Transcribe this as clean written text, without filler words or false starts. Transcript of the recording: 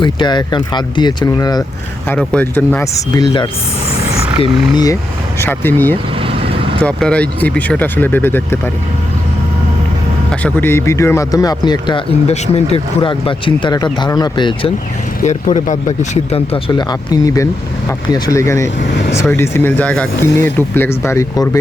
ওইটা এখন হাত দিয়েছেন ওনারা আরও কয়েকজন নাস বিল্ডার্সকে নিয়ে, সাথে নিয়ে। তো আপনারা এই বিষয়টা আসলে ভেবে দেখতে পারেন। আশা করি এই ভিডিওর মাধ্যমে আপনি একটা ইনভেস্টমেন্টের খোরাক বা চিন্তার একটা ধারণা পেয়েছেন। এরপরে বাদবাকি সিদ্ধান্ত আসলে আপনি নেবেন। আপনি আসলে এখানে 6 ডিসিমেল জায়গা কিনে ডুপ্লেক্স বাড়ি করবেন।